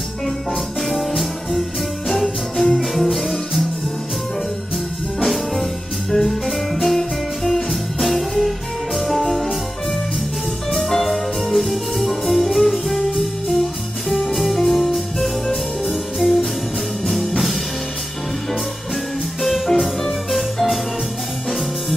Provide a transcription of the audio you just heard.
(no speech)